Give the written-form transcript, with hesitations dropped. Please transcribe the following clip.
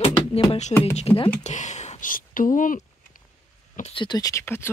Небольшой речки, да, что цветочки подсохли.